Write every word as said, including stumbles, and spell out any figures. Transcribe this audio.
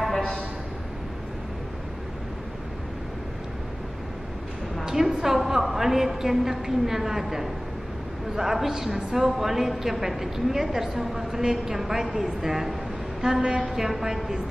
Kim sovg'a olayotganda qiynaladi? O'zi обычно sovg'a olayotgan paytda, kimgadir sovg'a qilayotgan paytingizda, tanlayotgan paytingizda.